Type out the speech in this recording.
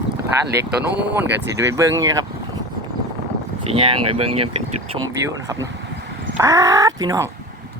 สะพานเหล็กตัวนู้นก็สิไปเบิ้งอยู่ครับ สิย่างไปเบิ้งยังเป็นจุดชมวิวนะครับเนาะ ป๊าดพี่น้อง